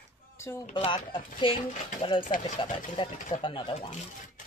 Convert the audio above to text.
Two black, a pink. What else I picked up? I think I picked up another one.